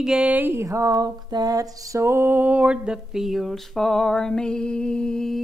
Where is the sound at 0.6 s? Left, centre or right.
Right.